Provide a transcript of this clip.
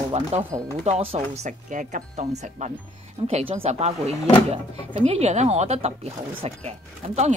揾到好多素食嘅急凍食品，咁其中就包括呢一樣。咁呢一樣咧，我覺得特別好食嘅。咁當然。